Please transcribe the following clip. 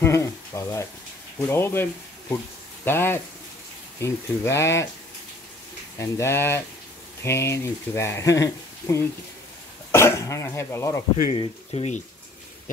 Like that. Put all them, put that into that, and that pan into that. I'm gonna have a lot of food to eat.